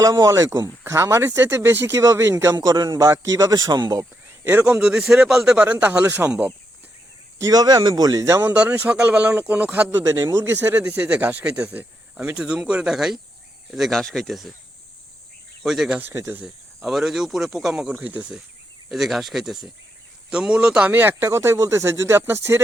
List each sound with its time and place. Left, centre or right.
0.0 s speech: right
2.0 s a man's voice: right
4.6 s speech: centre
5.5 s speech: centre
7.3 s a man's voice: right
8.4 s speech: centre
10.0 s speech: right; by 14.5 s centre
15.6 s speech: centre
16.0 s speech: right
16.8 s speech: centre
17.9 s speech: centre
18.9 s speech: centre
20.9 s speech: right